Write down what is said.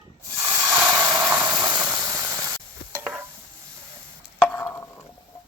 (no speech)